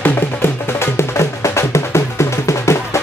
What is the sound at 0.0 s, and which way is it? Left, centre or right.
Music, left.